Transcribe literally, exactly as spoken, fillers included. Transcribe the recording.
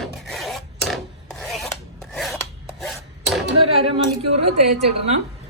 ഇതൊരു അരമണിക്കൂർ തേച്ചിടണം.